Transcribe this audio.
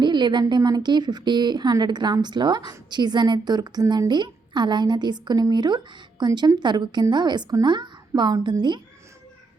లేదంటే మనకి 50-100 గ్రామ్స్లో చీజ్ అనేది దొరుకుతుందండి. అలా అయినా తీసుకుని మీరు కొంచెం తరుగు కింద వేసుకున్న బాగుంటుంది.